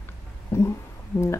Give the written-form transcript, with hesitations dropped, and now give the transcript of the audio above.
No.